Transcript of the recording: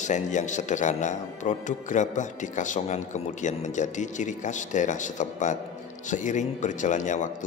Desain yang sederhana, produk gerabah di Kasongan kemudian menjadi ciri khas daerah setempat. Seiring berjalannya waktu,